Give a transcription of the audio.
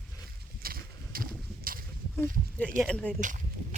เยอะแยะเลยเนี่ย